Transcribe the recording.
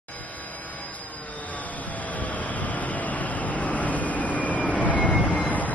(no speech)